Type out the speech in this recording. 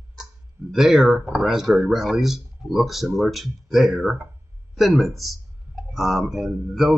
Their Raspberry Rallies look similar to their Thin Mints. And though